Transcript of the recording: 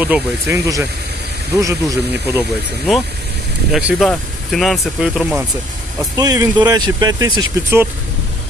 Подобається. Він дуже, дуже-дуже мені подобається. Но, як завжди, фінанси поють романси. А стоїть він, до речі, 5500.